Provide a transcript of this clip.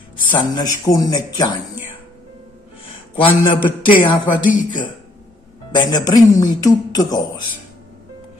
s'annasconne e chiagne, quanno pe te 'a fatica vene primma 'e tutte cose.